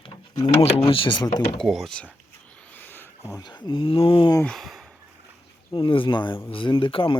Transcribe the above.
Не можу вичислити, у кого це. От. Ну, не знаю. З індиками.